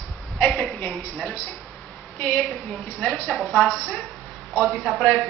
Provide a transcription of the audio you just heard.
Έκτακτη Γενική Συνέλευση και η έκτακτη Γενική Συνέλευση αποφάσισε ότι θα πρέπει.